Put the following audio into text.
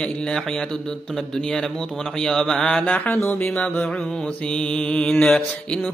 إلا حياتنا الدنيا نموت ونحيا وما نحن بمبعوثين. إن.